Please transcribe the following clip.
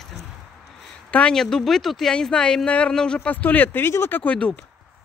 Таня, дубы тут, я не знаю, им, наверное, уже по 100 лет. Ты видела, какой дуб?